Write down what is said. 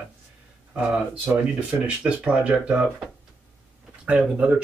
So I need to finish this project up. I have another